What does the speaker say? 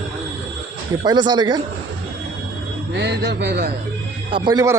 ये पहले साल है क्या? मैं इधर पहला है. आप पहली बार.